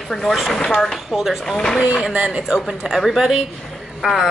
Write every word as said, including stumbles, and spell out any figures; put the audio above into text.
For Nordstrom card holders only, and then it's open to everybody. Um,